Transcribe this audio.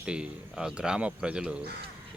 ఆ గ్రామ ప్రజలు.